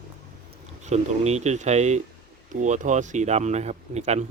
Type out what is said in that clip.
ส่วนตรงนี้จะใช้ตัวท่อสีดำนะครับ ในการ